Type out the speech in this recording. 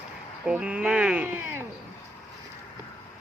กลมมาก